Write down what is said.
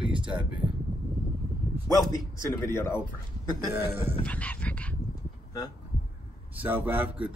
Please tap in. Wealthy, send a video to Oprah. Yeah. From Africa. Huh? South Africa.